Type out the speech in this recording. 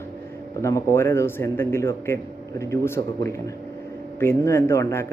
അപ്പം നമുക്ക് ഓരോ ദിവസം എന്തെങ്കിലുമൊക്കെ ഒരു ജ്യൂസൊക്കെ കുടിക്കണം. അപ്പം എന്നും എന്തോ ഉണ്ടാക്കുന്ന.